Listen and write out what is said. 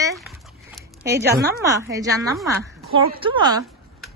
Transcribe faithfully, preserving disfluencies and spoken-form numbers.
Heyecanlanma, heyecanlanma. Korktu mu?